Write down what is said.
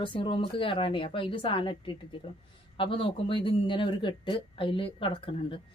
Dressing റൂമിലേക്ക് കയറാനേ. അപ്പോൾ അതിൽ സാധനം ഇട്ടിട്ടിരിക്കും. അപ്പോൾ നോക്കുമ്പോൾ ഇതിങ്ങനെ ഒരു കെട്ട് അതിൽ കിടക്കുന്നുണ്ട്.